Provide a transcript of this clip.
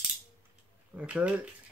Okay.